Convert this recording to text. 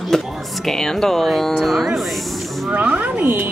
Scandals. Darling, Ronnie.